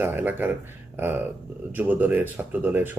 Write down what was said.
এলাকার যুবদলের, ছাত্রদলের।